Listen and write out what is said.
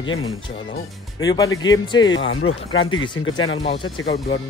Game हुनुहुन्छ होला हौ। र योपालि गेम चाहिँ हाम्रो क्रान्ति घिसिङको च्यानलमा आउँछ, चेकआउट गर्नु।